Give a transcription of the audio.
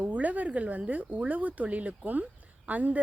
உழவர்கள் வந்து உழவு தொழிலுக்கும் அந்த